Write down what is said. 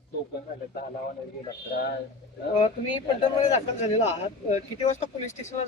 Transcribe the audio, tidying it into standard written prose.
तुम्ही फलटणमध्ये दाखल झालेला आहात. किती वाजता पोलीस स्टेशनला?